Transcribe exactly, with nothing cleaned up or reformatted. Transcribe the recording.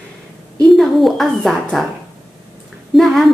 إنه الزعتر. نعم.